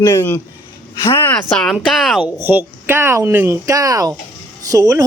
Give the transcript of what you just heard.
1 539 6919 0.